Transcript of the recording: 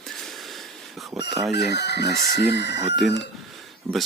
Хватає на 7 годин. Без.